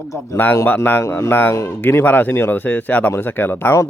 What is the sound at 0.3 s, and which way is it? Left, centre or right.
A man's voice, left.